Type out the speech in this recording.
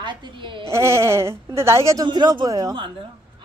아들이에요. 예. 근데 나이가 좀 들어 보여요. 안 되나?